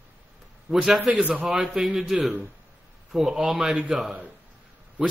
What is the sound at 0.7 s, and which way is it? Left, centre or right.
Speech, centre.